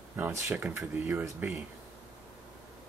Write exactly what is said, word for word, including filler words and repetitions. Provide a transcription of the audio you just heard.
Now it's checking for the U S B.